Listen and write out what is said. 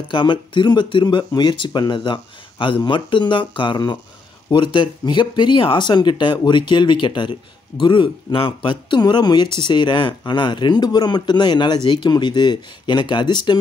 இழக்காமல் திரும்ப திரும்ப முயற்சி பண்ணது தான். அது மட்டும்தான் காரணம். ஒருத்தர் மிகப்பெரிய ஆசான்கிட்ட ஒரு கேள்வி கேட்டார். குரு, நான் 10 முறை முயற்சி செய்கிறேன், ஆனால் 2 முறை மட்டும்தான் என்னால் ஜெயிக்க முடியுது, எனக்கு அதிர்ஷ்டமே.